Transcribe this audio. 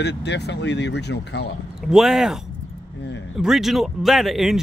But it's definitely the original colour. Wow. Yeah. Original, that engine.